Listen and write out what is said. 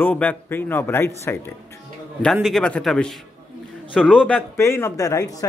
Low back pain of right sided, ডান দিকে ব্যথাটা বেশি। So low back pain of the right side.